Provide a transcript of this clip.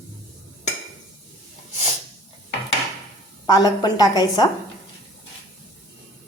पालक पण टाकायचा.